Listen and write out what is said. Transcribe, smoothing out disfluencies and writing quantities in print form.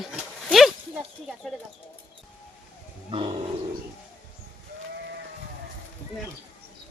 ঠিক আছে, ঠিক আছে, ছেড়ে দাও।